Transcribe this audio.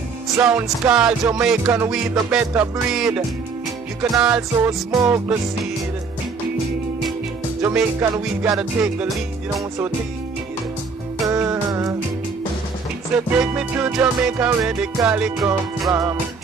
Sounds called Jamaican weed, the better breed. You can also smoke the seed. Jamaican weed gotta take the lead, you know, so take it. So take me to Jamaica where the Cali come from.